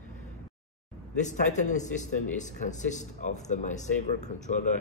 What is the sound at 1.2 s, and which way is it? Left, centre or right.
Speech, left.